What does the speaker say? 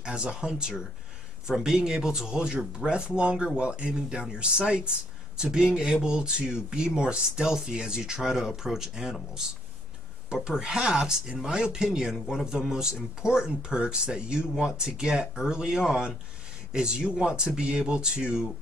as a hunter, from being able to hold your breath longer while aiming down your sights to being able to be more stealthy as you try to approach animals. But perhaps, in my opinion, one of the most important perks that you want to get early on is you want to be able to